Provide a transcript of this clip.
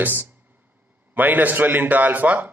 Minus 12 into alpha.